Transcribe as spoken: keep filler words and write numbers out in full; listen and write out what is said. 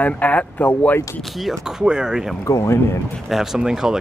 I'm at the Waikiki Aquarium going in. They have something called a